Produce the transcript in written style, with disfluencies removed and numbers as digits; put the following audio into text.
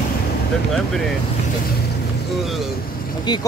Tengo hambre. Aquí.